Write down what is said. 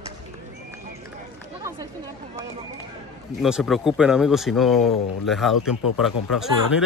No se preocupen, amigos, si no les ha dado tiempo para comprar souvenirs.